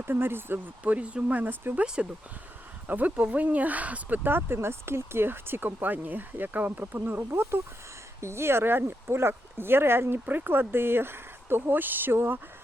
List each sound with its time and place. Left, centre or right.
0.0 s speech: right
0.9 s speech: right
2.0 s speech: centre
2.8 s speech: right
4.2 s speech: right
10.2 s speech: right